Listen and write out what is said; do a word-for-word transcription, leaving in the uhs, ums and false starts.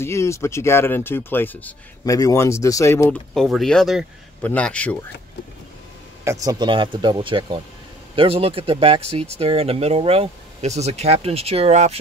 Used, but you got it in two places. Maybe one's disabled over the other, but not sure. That's something I'll have to double check on. There's a look at the back seats there in the middle row. This is a captain's chair option.